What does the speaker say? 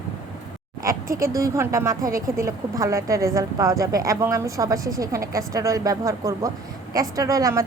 1 থেকে 2 ঘন্টা মাথায় রেখে দিলে খুব ভালো একটা রেজাল্ট পাওয়া যাবে। এবং আমি সবার শেষে এখানে ক্যাস্টর অয়েল ব্যবহার করব। ক্যাস্টর অয়েল আমাদের।